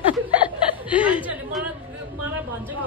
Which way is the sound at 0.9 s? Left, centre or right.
Centre.